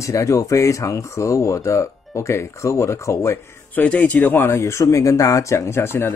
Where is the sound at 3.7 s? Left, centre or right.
Centre.